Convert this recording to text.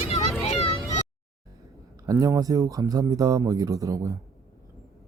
안녕하세요, 감사합니다 막 이러더라고요.